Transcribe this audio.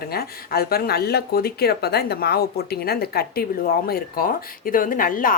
அது பாருங்க, நல்லா கொதிக்கிறப்ப தான் இந்த மாவை போட்டிங்கன்னா இந்த கட்டி விழுவாமல் இருக்கும். இதை வந்து நல்லா